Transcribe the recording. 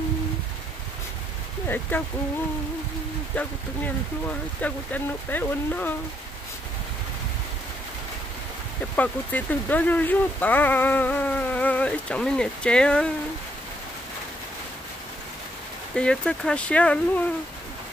Cho cô tụi mình luôn, cho cô chân nó bé ôn nó. Bà cô chỉ từ đó rồi rồi ta, chẳng mình nhớ chế. Để cho khá xe luôn.